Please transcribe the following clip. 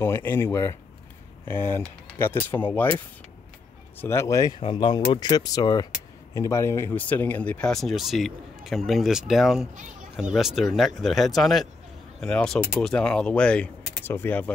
Going anywhere. And got this for my wife, so that way on long road trips or anybody who's sitting in the passenger seat can bring this down and rest their heads on it. And it also goes down all the way, so if you have